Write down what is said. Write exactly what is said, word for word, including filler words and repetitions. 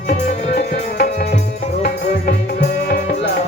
(no speech)